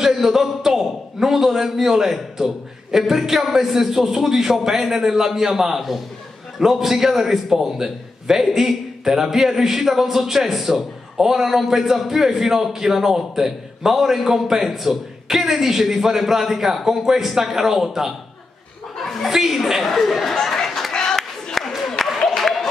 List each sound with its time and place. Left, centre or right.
0.0 s a man's voice: centre
19.8 s speech: centre
20.9 s a sound: centre
21.7 s applause: centre